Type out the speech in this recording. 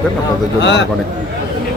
আপনাদের জন্য অনেক অনেক।